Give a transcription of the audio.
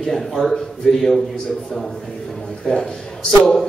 Again, art, video, music, film, anything like that. So.